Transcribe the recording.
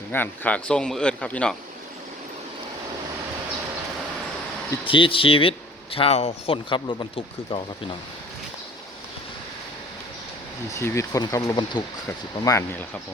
งานขากส่งมือเอิ้นครับพี่น้อง วิถีชีวิตชาวคนขับรถบรรทุกคือเก่าครับพี่น้อง วิถีชีวิตคนขับรถบรรทุกก็สิประมาณนี้แหละครับผม